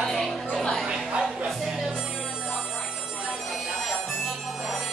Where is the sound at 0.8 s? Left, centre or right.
Centre.